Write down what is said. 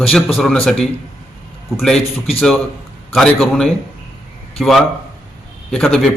दहशत पसरवण्यासाठी कुठल्याही चुकीचं कार्य करू नये किंवा एखादं.